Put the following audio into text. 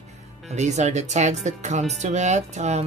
These are the tags that comes to it.